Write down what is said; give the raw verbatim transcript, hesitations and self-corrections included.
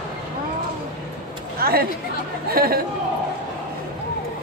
아.